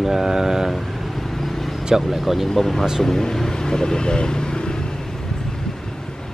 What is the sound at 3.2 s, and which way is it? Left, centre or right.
Speech, centre.